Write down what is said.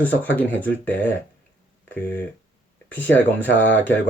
출석 확인해 줄 때 그 PCR 검사 결과.